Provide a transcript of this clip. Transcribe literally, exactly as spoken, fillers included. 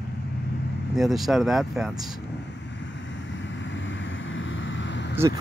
On the other side of that fence. This is a